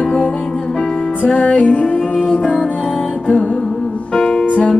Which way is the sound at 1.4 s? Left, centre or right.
Left.